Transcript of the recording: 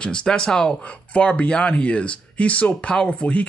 That's how far beyond he is. He's so powerful. He